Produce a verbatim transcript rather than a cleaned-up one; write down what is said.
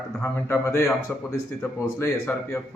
दहा मिनिटामध्ये आमचं पोलीस तिथं पोहोचले. S R P F.